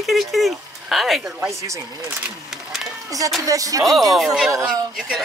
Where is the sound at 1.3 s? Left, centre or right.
Right.